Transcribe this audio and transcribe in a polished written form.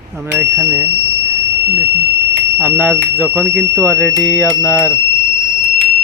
আমরা এখানে দেখুন, আপনার যখন কিন্তু অলরেডি আপনার।